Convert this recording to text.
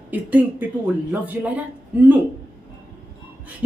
You think people will love you like that? No.